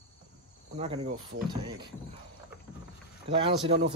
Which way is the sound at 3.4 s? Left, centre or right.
Centre.